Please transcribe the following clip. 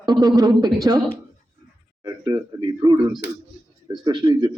ఒక group picture. Director, and he proved himself, especially the